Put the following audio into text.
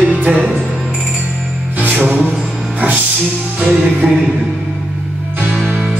いて今日走ってゆく。